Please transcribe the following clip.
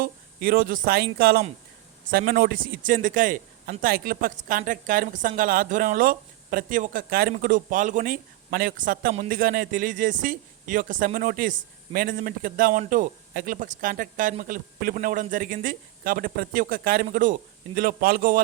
ఈరోజు సాయంకాలం సమ్మె నోటీస్ ఇచ్చేందుకై అంతా అఖిలపక్ష కాంట్రాక్ట్ కార్మిక సంఘాల ఆధ్వర్యంలో ప్రతి ఒక్క కార్మికుడు పాల్గొని మన యొక్క సత్తా ముందుగానే తెలియజేసి ఈ యొక్క సమ్మె నోటీస్ మేనేజ్మెంట్కి ఇద్దామంటూ అఖిలపక్ష కాంట్రాక్ట్ కార్మికులు పిలుపునివ్వడం జరిగింది. కాబట్టి ప్రతి ఒక్క కార్మికుడు ఇందులో పాల్గొవాలి.